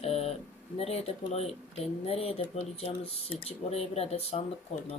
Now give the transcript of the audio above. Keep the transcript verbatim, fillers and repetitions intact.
E, nereye depolay de, nereye depolayacağımızı seçip oraya bir adet sandık koymalıyız.